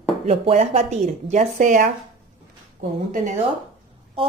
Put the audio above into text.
Lo puedas batir, ya sea con un tenedor o